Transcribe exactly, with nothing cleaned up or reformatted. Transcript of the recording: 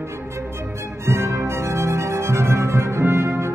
(no speech)